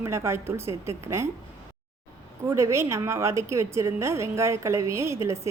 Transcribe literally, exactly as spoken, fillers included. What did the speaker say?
மிளகாய்த்தூள் சேர்த்துக்கிறேன். கூடவே நம்ம வதக்கி வச்சுருந்த வெங்காய கலவையை இதில்.